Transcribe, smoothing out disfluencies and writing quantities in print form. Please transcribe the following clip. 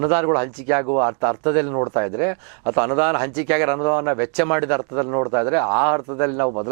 ಅನುದಾನಗಳು ಹಂಚಿಕೆ ಆಗುವ ಅರ್ಥದಲ್ಲಿ ನೋಡ್ತಾ ಇದ್ದರೆ, ಅಥವಾ ಅನುದಾನ ಹಂಚಿಕೆ ಆಗಿರೋ ಅನುದಾನ ವೆಚ್ಚ ಮಾಡಿದ ಅರ್ಥದಲ್ಲಿ ನೋಡ್ತಾ ಇದ್ದರೆ, ಆ ಅರ್ಥದಲ್ಲಿ ನಾವು ಮೊದಲ.